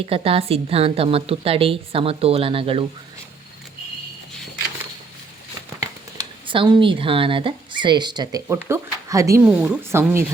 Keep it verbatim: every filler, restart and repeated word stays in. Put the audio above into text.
ಏಕತಾ ಸಿದ್ಧಾಂತ ಮತ್ತು ತಡೆ ಸಮತೋಲನಗಳು, ಸಂವಿಧಾನದ ಶ್ರೇಷ್ಠತೆ. ಒಟ್ಟು ಹದಿಮೂರು ಸಂವಿಧಾನ.